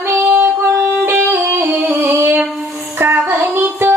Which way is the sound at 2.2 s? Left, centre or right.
Right.